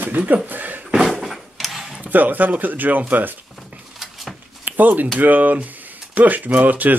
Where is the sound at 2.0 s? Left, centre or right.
Right.